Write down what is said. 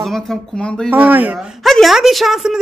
O zaman tam kumandayı ver Hayır. ya. Hadi ya, bir şansımı.